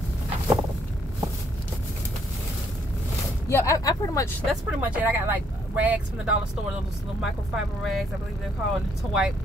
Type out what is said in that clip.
Yeah, I pretty much, that's pretty much it. I got like rags from the dollar store, those little microfiber rags, I believe they're called, to wipe.